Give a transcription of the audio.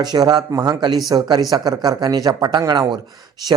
शहरात महांकाली सहकारी साखर कारखान्याच्या पटांगणावर.